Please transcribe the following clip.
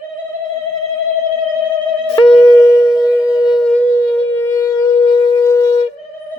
(no speech)